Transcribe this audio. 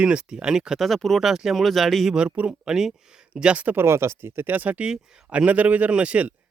नसती आणि खताचा पुरवठा असल्यामुळे जाडी ही भरपूर आणि जास्त प्रमाणात असते. तर त्यासाठी अन्नद्रव्य जर नसेल.